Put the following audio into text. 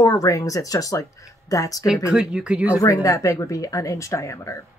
rings. It's just like that's going to be, you could use a ring that big would be an inch diameter.